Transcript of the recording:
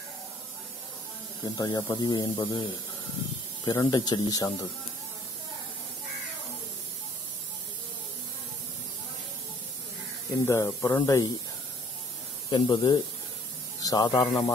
இன்றைய பதிவு என்பது பிரண்டை செடியை சார்ந்தது. இந்த பிரண்டை என்பது சாதாரணமாக.